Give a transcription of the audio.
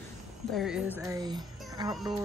There is a outdoor